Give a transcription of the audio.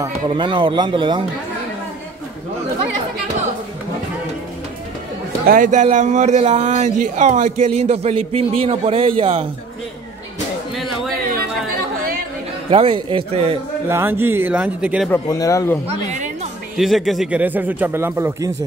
Por lo menos a Orlando le dan. Ahí está el amor de la Angie. Ay, qué lindo, Felipín vino por ella. Me la voy a llevar. Grave, la Angie te quiere proponer algo. A ver, no. Dice que si querés ser su chambelán para los 15.